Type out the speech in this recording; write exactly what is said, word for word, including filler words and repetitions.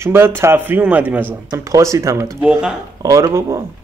چون بعد تفریح اومدیم، مثلا مثلا پاسید همتون. واقعا؟ آره بابا.